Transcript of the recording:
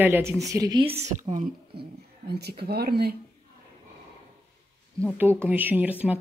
Взяли один сервиз, он антикварный, но толком еще не рассмотрели.